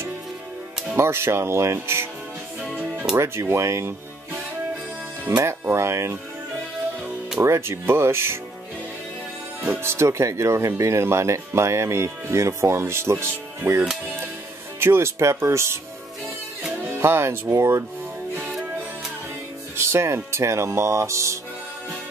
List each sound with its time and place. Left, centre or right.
0.9 s speech: right
2.7 s music: right
3.2 s speech: right
5.4 s speech: right
7.4 s speech: right
9.6 s speech: right
17.0 s speech: right
19.8 s music: right
20.2 s speech: right